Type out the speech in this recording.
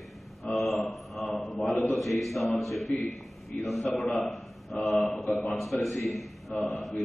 వాళ్ళతో చేయిస్తామని చెప్పి ఇదంతా కూడా ఒక కాన్స్పిరసీ.